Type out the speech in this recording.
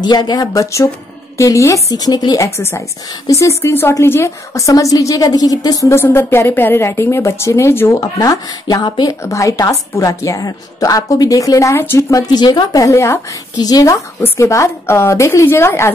दिया गया है बच्चों के लिए सीखने के लिए एक्सरसाइज। तो इसे स्क्रीनशॉट लीजिए और समझ लीजिएगा। देखिए कितने सुंदर सुंदर प्यारे प्यारे राइटिंग में बच्चे ने जो अपना यहाँ पे भाई टास्क पूरा किया है। तो आपको भी देख लेना है, चीट मत कीजिएगा, पहले आप कीजिएगा उसके बाद देख लीजिएगा।